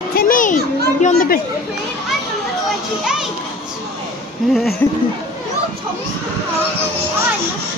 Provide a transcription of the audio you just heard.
Timmy, you're on the bit. I'm number 28. You're Thomas the Car. I'm